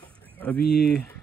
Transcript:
अभी।